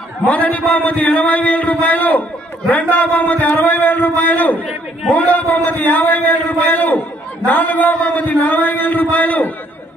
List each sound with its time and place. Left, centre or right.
0.3 s speech: left